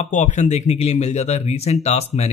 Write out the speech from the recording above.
आपको ऑप्शन देखने के लिए मिल जाता है recent task management.